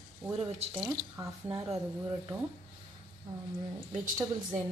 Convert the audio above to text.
ஊற வச்சுட்டேன். Half an hour அது ஊறட்டும். வெஜிடபிள்ஸ்.